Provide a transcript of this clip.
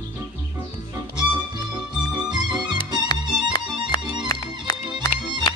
(no speech)